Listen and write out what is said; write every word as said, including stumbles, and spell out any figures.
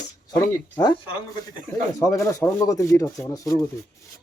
সরঙ্গ, হ্যাঁ, এই সব এখানে সরঙ্গ গতির গিট হচ্ছে, মানে সরু গতি।